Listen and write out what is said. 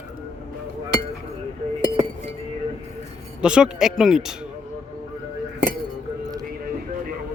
দর্শক, 1 নং ইট।